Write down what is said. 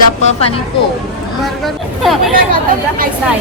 Puff आणि कोक.